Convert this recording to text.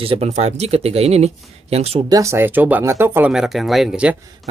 G7 5G ketiga ini nih yang sudah saya coba. Nggak tahu kalau merek yang lain guys ya.